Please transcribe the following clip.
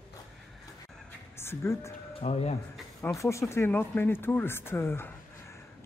It's good. Oh yeah. Unfortunately, not many tourists.